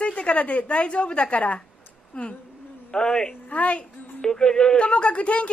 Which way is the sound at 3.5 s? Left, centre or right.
Left.